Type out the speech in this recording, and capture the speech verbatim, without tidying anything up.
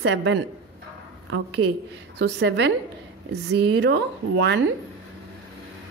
Seven. Okay, so seven zero one.